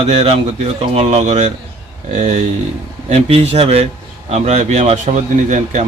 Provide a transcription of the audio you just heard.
আমাদের রামগতি ও কমলনগরের এই এমপি হিসাবে আমরা ABM Ashrafuddin ইজানকে।